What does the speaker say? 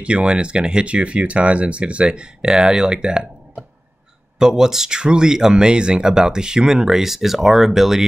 You in, it's going to hit you a few times, and it's going to say, yeah, how do you like that? But what's truly amazing about the human race is our ability